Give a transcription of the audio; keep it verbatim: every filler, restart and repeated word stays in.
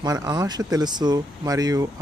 మన ఆశ తెలుసు మరియు.